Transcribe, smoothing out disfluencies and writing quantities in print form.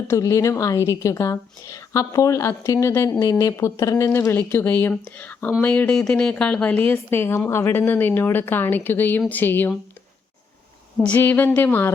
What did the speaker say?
തുല്യനും ആയിരിക്കുക. അപ്പോൾ അത്യുന്നതൻ നിന്നെ പുത്രനെന്ന് വിളിക്കുകയും അമ്മയുടേതിനേക്കാൾ വലിയ സ്നേഹം അവിടുന്ന് നിന്നോട് കാണിക്കുകയും ചെയ്യും. ജീവന്റെ.